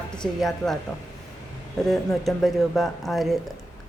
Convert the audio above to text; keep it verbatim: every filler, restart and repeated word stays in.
ചെയ്യാത്തതാട്ടോ. ഒരു നൂറ്റമ്പത് രൂപ ആ ഒരു.